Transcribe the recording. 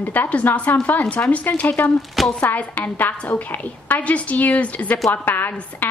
That does not sound fun, so I'm just gonna take them full size and that's okay. I've just used Ziploc bags.